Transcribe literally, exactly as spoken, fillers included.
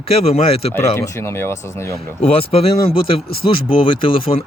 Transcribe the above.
Яке ви маєте право? А яким чином я вас ознайомлю? У вас повинен бути службовий телефон.